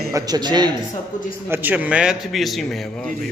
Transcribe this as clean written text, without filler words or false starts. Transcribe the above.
अच्छा, 6 ही। सब कुछ इसमें। अच्छा, मैथ भी इसी में है, वाह।